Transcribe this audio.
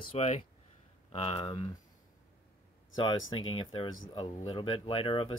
This way. So I was thinking if there was a little bit lighter of a